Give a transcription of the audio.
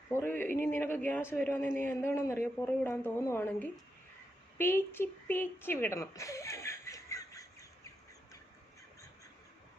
ഇനി നിനക്ക് ഗ്യാസ് വരുവാണെങ്കിൽ നീ എന്താണെന്നറിയോ, പൊറി വിടാൻ തോന്നുവാണെങ്കിൽ പീച്ചി പീച്ചി വിടണം.